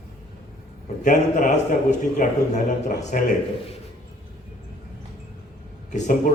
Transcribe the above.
पण त्यानंतर आज त्या गोष्टीची आठवण झाल्यानंतर हसायला येतं की संपूर्ण.